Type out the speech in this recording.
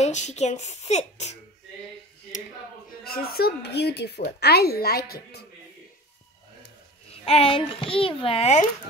And she can sit. She's so beautiful. I like it. And even